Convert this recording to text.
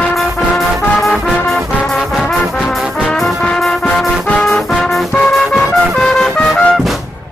(no speech)